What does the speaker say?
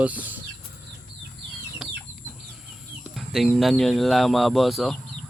Tingnan nyo na lang mga boss, oh.